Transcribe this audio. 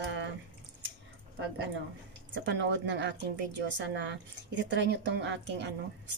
Pag ano, sa panood ng aking video. Sana itatry nyo tong aking ano,